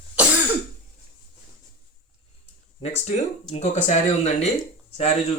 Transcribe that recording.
Next ఇంకొక శారీ ఉందండి. శారీ.